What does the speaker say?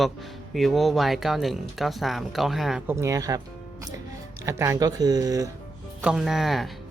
Vivo Y91 93 95 พวกนี้ครับ อาการก็คือกล้องหน้า